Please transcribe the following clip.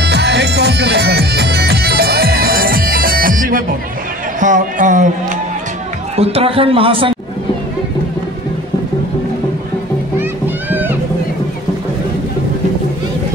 एक सॉन्ग कर। अभिषेक भाई। हाँ, उत्तराखंड महासंघ।